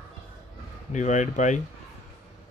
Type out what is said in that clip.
Divide by.